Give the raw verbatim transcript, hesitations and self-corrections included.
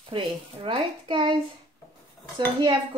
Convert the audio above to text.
Pray, right guys? So here I've got.